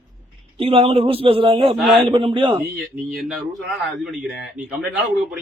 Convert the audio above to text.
Ticket வாங்க மாட்டேன் rules பேசுறாங்க. அப்ப நான் என்ன பண்ண முடியும்? நீங்க என்ன ரூல்ஸ் வேணா நான் இது பண்ணிக்கிறேன். நீ கம்ப்ளைண்ட் கொடுக்க போறீங்க.